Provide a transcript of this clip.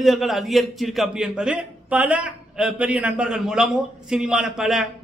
அதிகரிச்சிருக்கு அப்படி என்பது பல பெரிய நண்பர்கள் மூலமும் சினிமால பல